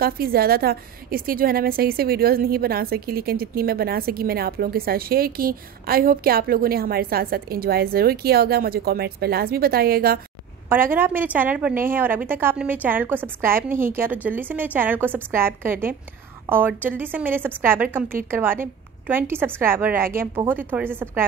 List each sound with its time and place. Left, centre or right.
0.0 s a woman's voice: right
10.7 s a woman's voice: centre